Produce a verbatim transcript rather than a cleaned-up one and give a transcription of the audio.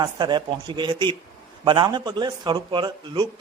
સ્તરે પહોંચી ગઈ હતી. બનાવને પગલે સ્થળ ઉપર લૂક.